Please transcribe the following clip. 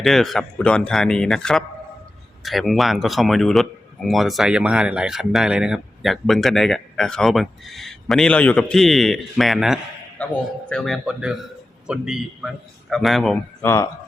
เดอร์ครับอุดรธานีนะครับ ใครว่างๆก็เข้ามาดูรถของมอเตอร์ไซค์ยามาฮ่าหลายๆคันได้เลยนะครับ อยากเบิ่งกันได้กะเขาเบิ่ง วันนี้เราอยู่กับพี่แมนนะฮะ ครับผมเซลแมนคนเดิมคนดีมั้งครับ นะครับผมก็